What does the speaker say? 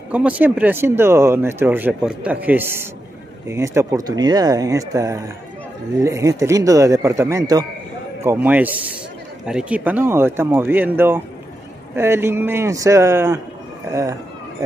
Como siempre, haciendo nuestros reportajes en esta oportunidad, en este lindo departamento como es Arequipa, ¿no? Estamos viendo el inmensa